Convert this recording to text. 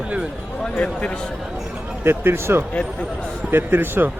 3300। 3300।